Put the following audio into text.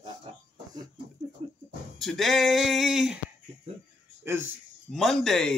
Today is Monday,